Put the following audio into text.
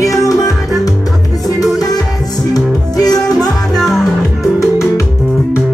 Ndiyo maana ofisi unaeshi, ndiyo maana.